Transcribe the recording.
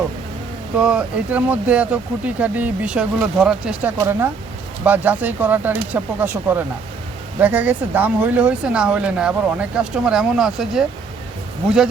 তো এটার মধ্যে এত খুঁটিখাটি বিষয়গুলো ধরার চেষ্টা করে না বা যাচাই করাটার ইচ্ছা প্রকাশও করে না। দেখা গেছে দাম হইলে হয়েছে, না হইলে না। আবার অনেক কাস্টমার এমনও আছে যে বুঝা।